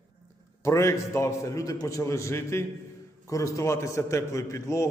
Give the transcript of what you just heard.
Проект здався, люди почали жити, користуватися теплою підлогою.